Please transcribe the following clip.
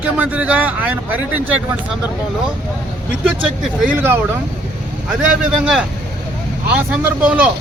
ముఖ్యమంత్రిగా ఆయన పర్యటించేటువంటి సందర్భంలో విద్యుత్ శక్తి ఫెయిల్ కావడం, అదేవిధంగా ఆ సందర్భంలో.